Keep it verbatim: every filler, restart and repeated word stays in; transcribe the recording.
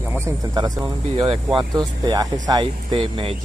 Vamos a intentar hacer un video de cuántos peajes hay de Medellín.